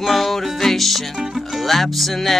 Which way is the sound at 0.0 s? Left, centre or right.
Centre.